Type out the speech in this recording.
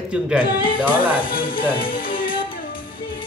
Chương trình đó là chương trình.